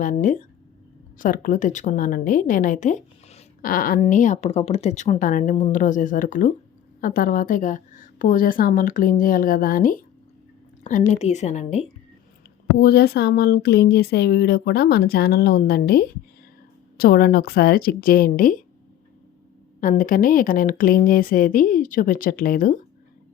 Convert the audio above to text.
అన్నీ సరుకులు తెచ్చుకున్నానండి. నేనైతే అన్నీ అప్పటికప్పుడు తెచ్చుకుంటానండి ముందు రోజే సరుకులు. ఆ తర్వాత ఇక పూజ సామాన్లు క్లీన్ చేయాలి కదా అని అన్నీ తీసానండి. పూజ సామాన్లు క్లీన్ చేసే వీడియో కూడా మన ఛానల్లో ఉందండి, చూడండి ఒకసారి చెక్ చేయండి. అందుకని ఇక నేను క్లీన్ చేసేది చూపించట్లేదు.